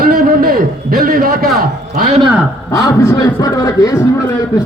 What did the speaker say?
ఢిల్లీ నుండి ఢిల్లీ దాకా ఆయన ఆఫీసులో ఇప్పటి వరకు ఏసీ కూడా లేదు.